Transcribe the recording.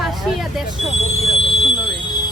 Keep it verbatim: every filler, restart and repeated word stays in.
আশি আর দেড়শো। সুন্দর।